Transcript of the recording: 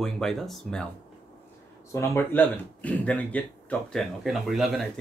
Going by the smell. So number 11, then we get top 10. Okay, number 11, I think.